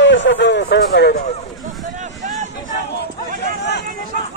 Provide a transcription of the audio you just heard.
Союнга байланыштуу.